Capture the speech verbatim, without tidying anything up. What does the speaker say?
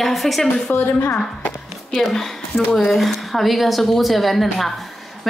Jeg har for eksempel fået dem her hjem. Nu øh, har vi ikke været så gode til at vande den her.